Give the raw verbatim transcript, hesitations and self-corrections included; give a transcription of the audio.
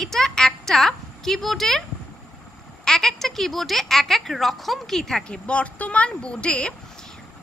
এটা একটা কিবোর্ডের, এক একটা কিবোর্ডে এক এক রকম কি থাকে। বর্তমান বোর্ডে।